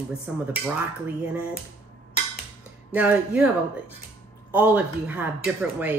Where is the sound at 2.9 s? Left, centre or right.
Centre.